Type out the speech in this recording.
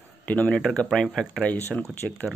Denominator का prime factorisation को check करने।